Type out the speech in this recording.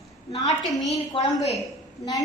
நாட்டு மீன் குழம்பு.